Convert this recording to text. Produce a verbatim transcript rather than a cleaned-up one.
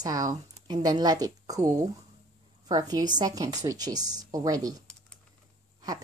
So, and then let it cool for a few seconds, which is already happening.